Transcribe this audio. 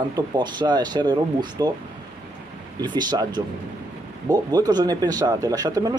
Quanto possa essere robusto il fissaggio. Boh, voi cosa ne pensate? Lasciatemelo